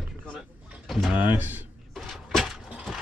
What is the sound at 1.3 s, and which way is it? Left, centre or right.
Speech, right.